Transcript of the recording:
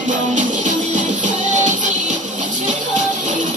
(no speech)